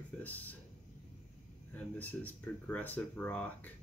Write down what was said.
And this is progressive rock.